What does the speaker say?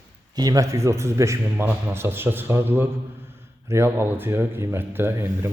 Qiymət 135 min manatla satışa çıxardılıb. Real alıcıya qiymətdə endirim.